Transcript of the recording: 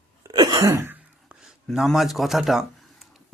নামাজ কথাটা।